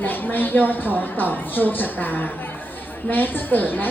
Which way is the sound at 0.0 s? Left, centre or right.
Left.